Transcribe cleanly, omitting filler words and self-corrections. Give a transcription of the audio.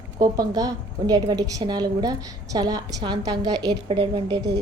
కోపంగా ఉండేటువంటి క్షణాలు కూడా చాలా శాంతంగా ఏర్పడేటువంటి.